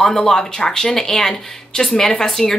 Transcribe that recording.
On the law of attraction and just manifesting your